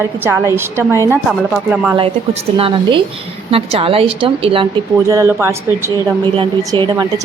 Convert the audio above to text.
చాలా ఇష్టమైన తమలపాకుల మాల అయితే కుచ్చుతున్నానండి. నాకు చాలా ఇష్టం ఇలాంటి పూజలలో పార్టిసిపేట్ చేయడం, ఇలాంటివి చేయడం అంటే.